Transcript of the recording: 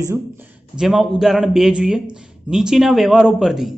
જેમાં ઉદાહરણ 2 જોઈએ. નીચેના વ્યવહારો પરથી.